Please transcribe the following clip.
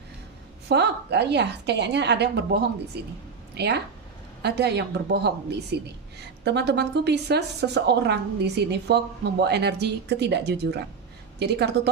Fog, ya, kayaknya ada yang berbohong di sini, ya. Ada yang berbohong di sini. Teman-temanku Pisces, seseorang di sini fog membawa energi ketidakjujuran. Jadi kartu